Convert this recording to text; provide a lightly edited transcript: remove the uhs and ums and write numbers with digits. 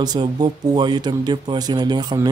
Sa bopp, waaye itam dépassé na li nga xam ne.